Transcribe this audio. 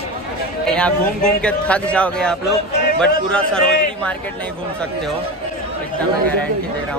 यहाँ घूम घूम के थक जाओगे आप लोग, बट पूरा सरोजनी मार्केट नहीं घूम सकते हो, इतना मैं गारंटी दे रहा हूँ।